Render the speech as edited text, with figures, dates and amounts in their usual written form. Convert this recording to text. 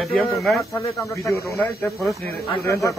DM tongnai, BDO tongnai, tei forest ni ranger.